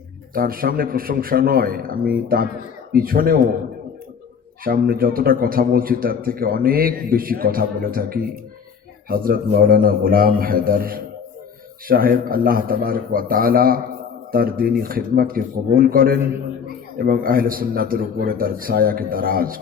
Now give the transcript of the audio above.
তার সামনে প্রশংসা নয়, আমি তার পিছনেও সামনে যতটা কথা বলছি তার থেকে অনেক বেশি কথা বলে থাকি। হযরত মাওলানা গোলাম হায়দার সাহেব, আল্লাহ তাবারক ওয়া তাআলা তার দ্বীনি খিদমতকে কবুল করেন এবং আহলে সুন্নাতের উপরে তার ছায়াকে দারাজ।